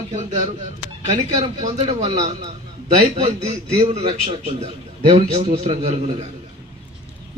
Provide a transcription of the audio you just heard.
పొందారు. కనికరం పొందడం వల్ల దయ పొంది దేవుని రక్షణ పొందారు. దేవునికి స్తోత్రం కలుగునుగా.